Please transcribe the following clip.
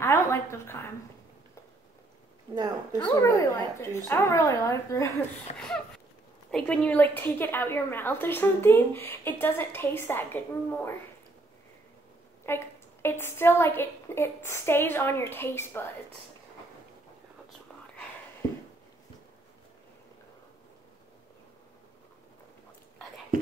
I don't like this kind. I don't No, this one doesn't really like this. have juice in it. I don't really like this. Like when you like take it out your mouth or something, it doesn't taste that good anymore. Like it's still like it stays on your taste buds. I want some water. Okay.